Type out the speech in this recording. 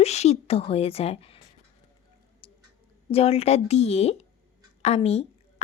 সিদ্ধ হয়ে যায়। জলটা দিয়ে আমি।